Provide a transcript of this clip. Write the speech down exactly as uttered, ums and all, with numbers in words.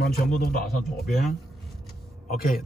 全部都打上左边。OK。